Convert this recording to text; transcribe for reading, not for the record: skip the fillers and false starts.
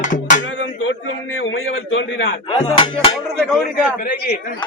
உலகம் தோற்றும் முன்னே உமையவள் தோன்றினார். சொல்றதை கவனிக்க. பிறகு.